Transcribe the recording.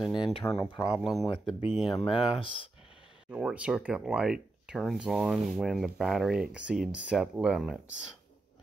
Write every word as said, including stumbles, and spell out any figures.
An internal problem with the B M S. Short circuit light turns on when the battery exceeds set limits.